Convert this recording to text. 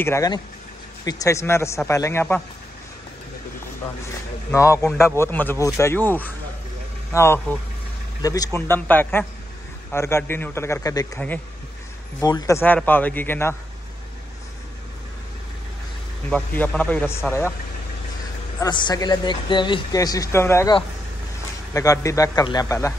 ठीक रहेगा नहीं, पीछे इसमें रस्सा पा लेंगे आप ना। कुंडा बहुत मजबूत है यू. आहो जब इस कुंडा में पैक है और गाड़ी न्यूट्रल करके देखेंगे बुलेट शहर पावेगी कि ना। बाकी अपना भाई रस्सा रहा, रस्सा के लिए देखते हैं भी क्या सिस्टम रहेगा। ले गाड़ी बैक कर लिया पहले।